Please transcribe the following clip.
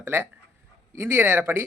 இந்திய நேரப்படி.